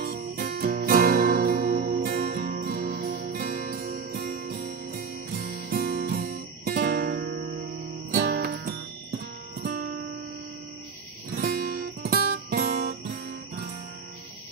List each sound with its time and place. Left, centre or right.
0.0 s music: right
12.0 s guitar: right